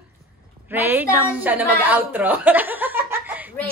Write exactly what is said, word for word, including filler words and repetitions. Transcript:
Ray, Siya na mag-outro.